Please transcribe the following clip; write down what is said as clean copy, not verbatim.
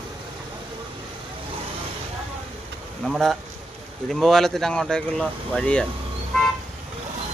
നമ്മുടെ ഇരുമ്പ് പാലത്തിന് അങ്ങോട്ടേക്കുള്ള വഴിയാണ്.